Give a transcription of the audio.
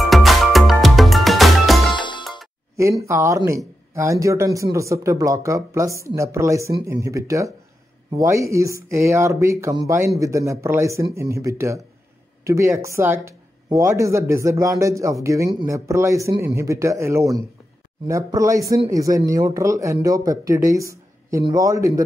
In ARNI, angiotensin receptor blocker plus neprilysin inhibitor, why is ARB combined with the neprilysin inhibitor? To be exact, what is the disadvantage of giving neprilysin inhibitor alone? Neprilysin is a neutral endopeptidase involved in the